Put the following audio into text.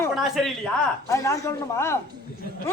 அப்ப நான் சரியில்லையா? அது நான் சொல்லணுமா?